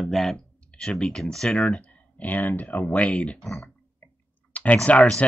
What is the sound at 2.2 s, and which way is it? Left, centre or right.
Speech, left.